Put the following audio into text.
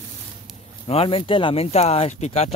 Normalmente la menta spicata